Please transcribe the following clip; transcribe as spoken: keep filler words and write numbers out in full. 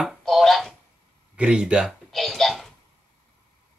Ora. Grida. Grida.